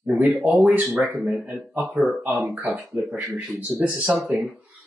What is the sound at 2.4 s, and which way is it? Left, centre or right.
Speech, right.